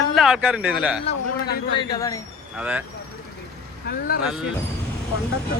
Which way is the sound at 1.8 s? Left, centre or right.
Centre.